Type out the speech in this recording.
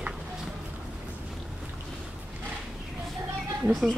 This is